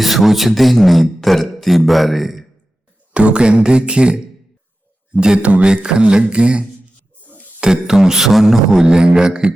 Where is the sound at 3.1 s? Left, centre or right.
Right.